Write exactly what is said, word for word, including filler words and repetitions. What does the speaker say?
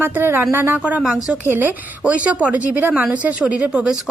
মাত্রায় রান্না না করা মাংস খেলে ওইসব পরজীবীরা মানুষের শরীরে প্রবেশ।